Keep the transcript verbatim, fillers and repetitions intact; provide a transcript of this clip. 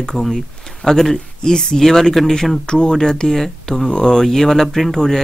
होंगी। अगर इस ये वाली कंडीशन ट्रू हो जाती है तो ये वाला प्रिंट हो जाएगा।